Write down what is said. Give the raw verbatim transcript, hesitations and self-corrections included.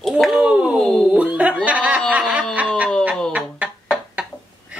Whoa. Whoa.